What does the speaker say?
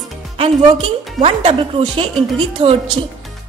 and working 1 double crochet into the third chain.